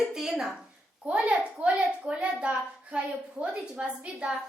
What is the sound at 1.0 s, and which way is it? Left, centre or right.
A child's voice, right.